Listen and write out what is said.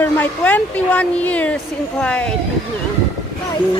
My 21 years in Kuwait.